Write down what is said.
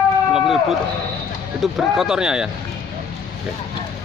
50.000 itu kotornya ya. Oke.